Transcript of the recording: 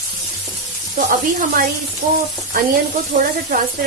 तो अभी हमारी इसको अनियन को थोड़ा सा ट्रांसपेरेंट।